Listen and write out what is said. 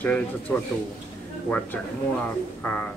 Txhua txhua tus uas tseem muaj.